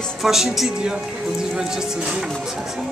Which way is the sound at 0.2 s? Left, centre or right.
Centre.